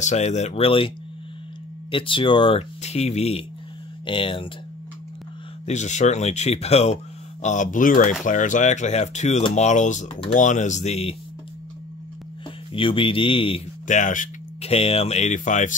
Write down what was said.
Say that really, it's your TV, and these are certainly cheapo Blu-ray players. I actually have two of the models. One is the UBD-KM85C.